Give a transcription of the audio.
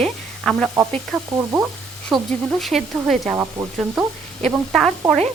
আমরা অপেক্ষা করব সবজিগুলো সেদ্ধ হয়ে যাওয়া পর্যন্ত এবং তারপরে।